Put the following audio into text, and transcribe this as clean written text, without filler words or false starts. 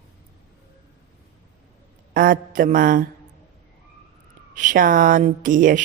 ಆತ್ಮ ಶಾಂತಿಯ.